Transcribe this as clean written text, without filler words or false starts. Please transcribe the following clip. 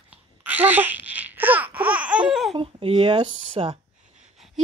Lamba. Come on, come on, come on, come on. Yes, sir.